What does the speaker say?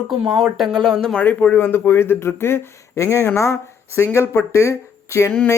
இருக்கும் மாவட்டங்களில் வந்து மழைப்பொழிவு வந்து பொழிந்துட்டுருக்கு. எங்கெங்கன்னா செங்கல்பட்டு, சென்னை.